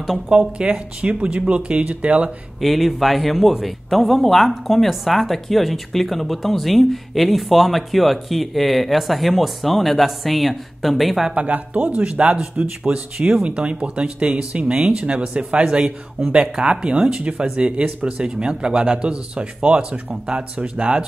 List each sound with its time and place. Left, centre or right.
0.3 s speech: right
2.6 s speech: centre
11.3 s speech: right